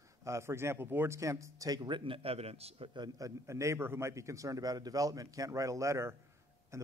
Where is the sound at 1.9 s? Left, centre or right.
Right.